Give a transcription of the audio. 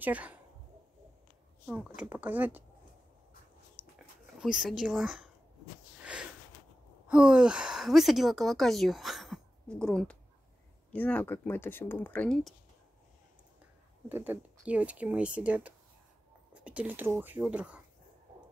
Вечер. Вам хочу показать. Высадила. Ой, высадила колоказию в грунт. Не знаю, как мы это все будем хранить. Вот это девочки мои сидят в 5-литровых ведрах.